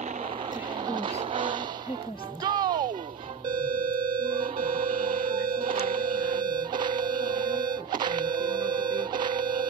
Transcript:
Go!